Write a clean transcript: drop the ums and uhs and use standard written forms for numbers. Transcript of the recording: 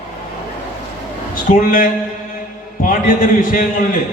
സ്കൂളിലെ പാഠ്യേതര വിഷയങ്ങളിൽ.